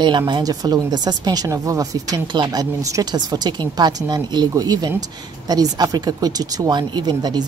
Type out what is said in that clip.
Leila Mayanja following the suspension of over 15 club administrators for taking part in an illegal event, that is Africa Kwetu Tour, an event that is